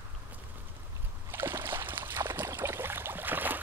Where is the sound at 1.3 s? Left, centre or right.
Right.